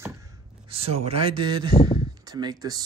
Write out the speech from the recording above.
So what I did to make this